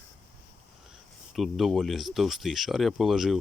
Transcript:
Тут доволі товстий шар я положив.